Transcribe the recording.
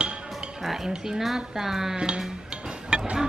Kain si Nathan. Ah.